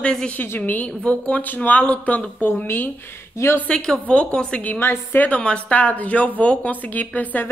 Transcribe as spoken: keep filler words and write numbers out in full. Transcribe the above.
Desistir de mim, vou continuar lutando por mim e eu sei que eu vou conseguir, mais cedo ou mais tarde, eu vou conseguir perseverar.